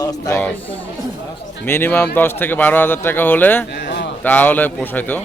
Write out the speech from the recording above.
Loss. Minimum 10 থেকে 12 হাজার টাকা হলে তাহলে পোষাইতো।